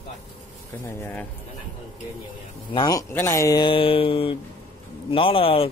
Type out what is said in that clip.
Cái này nó nặng hơn kia nhiều nha. Nặng, cái này nó là.